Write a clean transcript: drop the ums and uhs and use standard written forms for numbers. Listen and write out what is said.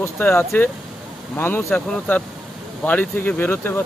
অবস্থায় আছে, মানুষ এখনও তার বাড়ি থেকে বেরোতে পারছে।